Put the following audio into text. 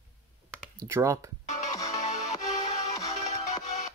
Drop.